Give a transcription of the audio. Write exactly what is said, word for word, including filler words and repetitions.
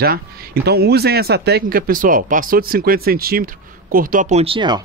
Já? Então usem essa técnica, pessoal. Passou de cinquenta centímetros, cortou a pontinha, ó.